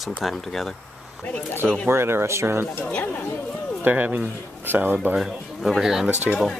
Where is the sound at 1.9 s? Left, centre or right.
Right.